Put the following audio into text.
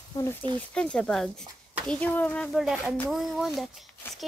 One of these pencil bugs. Did you remember that annoying one that escaped?